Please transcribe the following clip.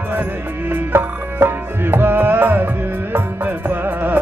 सिवा दिल में।